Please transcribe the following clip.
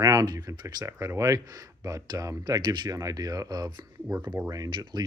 Around, you can fix that right away, but that gives you an idea of workable range, at least.